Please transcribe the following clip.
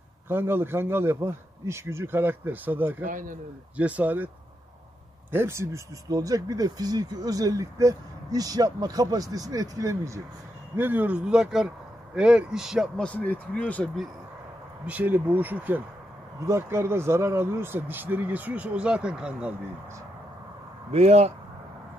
Kangalı kangal yapan iş gücü, karakter, sadakat, Aynen öyle. Cesaret hepsi üst üste olacak. Bir de fiziki özellikle iş yapma kapasitesini etkilemeyecek. Ne diyoruz? Dudaklar eğer iş yapmasını etkiliyorsa, bir şeyle boğuşurken dudaklarda zarar alıyorsa, dişleri geçiyorsa o zaten kangal değildir. Veya